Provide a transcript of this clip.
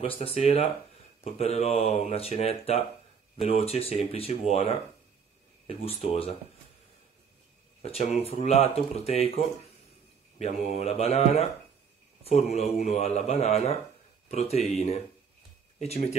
Questa sera preparerò una cenetta veloce, semplice, buona e gustosa. Facciamo un frullato proteico, abbiamo la banana, Formula 1 alla banana, proteine e ci mettiamo.